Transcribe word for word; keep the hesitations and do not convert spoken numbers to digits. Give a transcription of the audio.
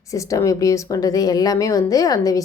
System எப்படி use பண்ணுறது எல்லாமே வந்து அந்த.